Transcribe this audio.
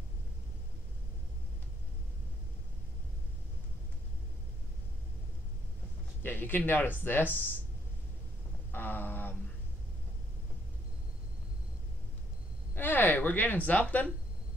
Yeah, you can notice this. Hey, we're getting something.